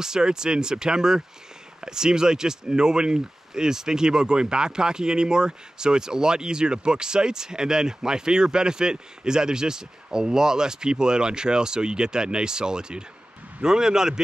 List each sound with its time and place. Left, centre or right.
0.0 s speech: right